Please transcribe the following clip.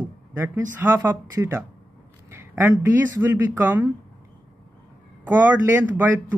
that means half of theta, and these will become chord length by 2.